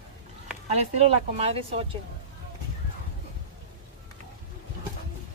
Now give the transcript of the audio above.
Al estilo la comadre Xochitl.